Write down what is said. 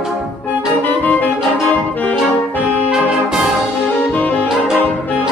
(no speech)